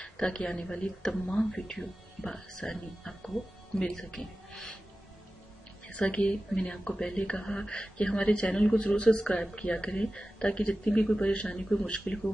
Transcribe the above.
ताकि आने वाली तमाम वीडियो बआसानी आपको मिल सकें। जैसा कि मैंने आपको पहले कहा कि हमारे चैनल को ज़रूर सब्सक्राइब किया करें ताकि जितनी भी कोई परेशानी, कोई मुश्किल हो।